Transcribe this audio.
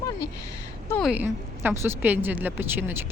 Нормальні. Ну і там суспензію для печіночки.